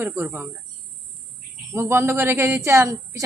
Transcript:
করে করবো আমরা? মুখ বন্ধ করে রেখে দিচ্ছে আর।